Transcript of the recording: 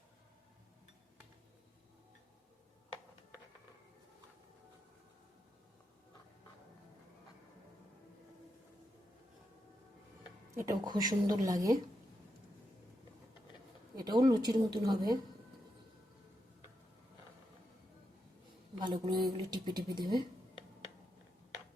এটাও খুব সুন্দর লাগে, এটাও লুচির মতন হবে। ভালো করে এগুলো টিপে টিপে দেবে।